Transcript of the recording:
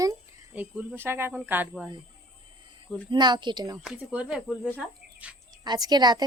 এই কুলপে শাক এখন কাটবো আমি। নাও, কেটে নাও। কিছু করবে কুলপে শাক? আজকে রাতে।